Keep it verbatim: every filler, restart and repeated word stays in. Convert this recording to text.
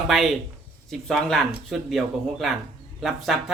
ใบสิบสองล้าน ชุดเดียวก็หกล้าน รับทรัพย์